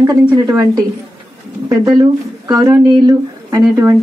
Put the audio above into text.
అలంకరించినటువంటి పెద్దలు, గౌరవనీయులు అయినటువంటి.